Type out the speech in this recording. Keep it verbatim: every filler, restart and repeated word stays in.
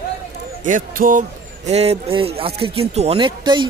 এত আজকে কিন্তু অনেকটাই।